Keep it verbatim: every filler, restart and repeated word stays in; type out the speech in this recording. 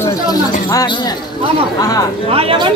ஆமா. மாயவன்.